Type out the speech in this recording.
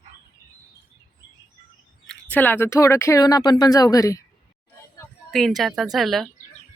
चला, आता थोडं खेळून आपण पण जाऊ घरी. 3-4 तास झालं.